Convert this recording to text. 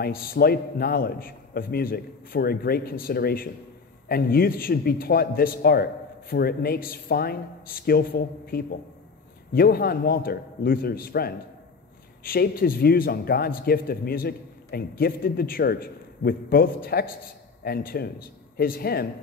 Slight knowledge of music for a great consideration, and youth should be taught this art, for it makes fine, skillful people. Johann Walter, Luther's friend, shaped his views on God's gift of music and gifted the church with both texts and tunes. His hymn,